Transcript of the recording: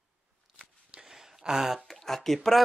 A ke